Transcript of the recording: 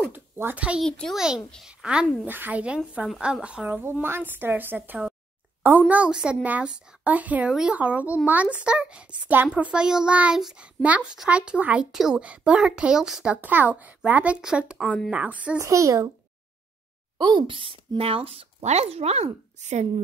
What are you doing? I'm hiding from a horrible monster, said Toad. Oh no, said Mouse. A hairy, horrible monster? Scamper for your lives. Mouse tried to hide too, but her tail stuck out. Rabbit tripped on Mouse's tail. Oops, Mouse, what is wrong? Said